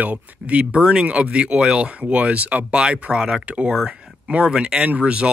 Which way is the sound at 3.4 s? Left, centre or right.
Right.